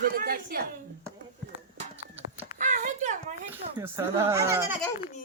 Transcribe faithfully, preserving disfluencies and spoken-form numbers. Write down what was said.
চালা।